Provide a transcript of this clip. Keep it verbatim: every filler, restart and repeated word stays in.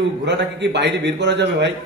ঘোড়াটাকে কি বাইরে বের করা যাবে ভাই?